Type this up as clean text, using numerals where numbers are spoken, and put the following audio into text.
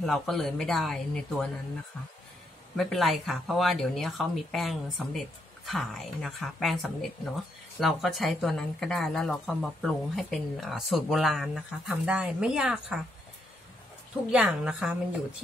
เราก็เลยไม่ได้ในตัวนั้นนะคะ ไม่เป็นไรค่ะ เพราะว่าเดี๋ยวนี้เขามีแป้งสำเร็จขายนะคะ แป้งสำเร็จเนาะเราก็ใช้ตัวนั้นก็ได้แล้วเราก็มาปรุงให้เป็นสูตรโบราณนะคะทำได้ไม่ยากค่ะ ทุกอย่างนะคะมันอยู่ที่